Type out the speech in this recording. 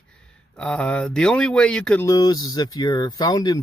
The only way you could lose is if you're found in